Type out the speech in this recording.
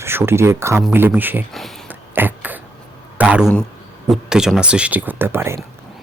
শরীরের ঘাম মিলেমিশে এক দারুণ উত্তেজনা সৃষ্টি করতে পারেন।